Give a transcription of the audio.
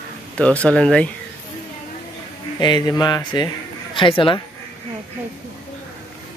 তো চলেন যাই। এই যে মা আছে, খাইছো না?